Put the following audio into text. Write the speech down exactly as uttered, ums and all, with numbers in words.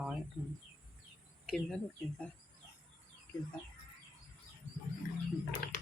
อยอืม กินซะลูกกินซะ กินซะ